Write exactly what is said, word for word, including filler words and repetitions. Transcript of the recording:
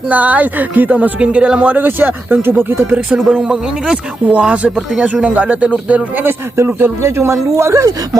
Nice. Kita masukin ke dalam wadah guys ya. Dan coba kita periksa lubang-lubang ini guys. Wah, sepertinya sudah nggak ada telur-telurnya guys. Telur-telurnya cuma dua guys.